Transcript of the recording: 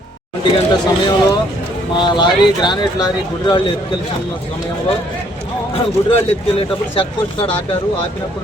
1 గంట సమయంలో మా lorry, granite lorry గుడిరాళ్ళు ఎత్తుకెళ్తున్న సమయంలో గుడిరాళ్ళు ఎత్తుకెళ్ళేటప్పుడు చెక్ పోస్ట్ కాడ ఆపారు. ఆపినప్పుడు.